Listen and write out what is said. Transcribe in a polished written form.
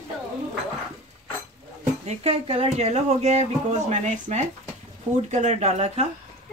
देखा है colour yellow हो गया है because मैंने इसमें फूड कलर डाला था।